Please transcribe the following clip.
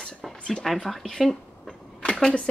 Sieht einfach, ich finde, ihr könnt es